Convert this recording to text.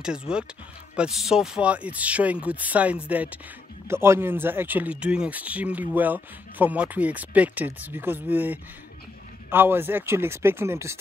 It has worked, but so far it's showing good signs that the onions are actually doing extremely well from what we expected, because I was actually expecting them to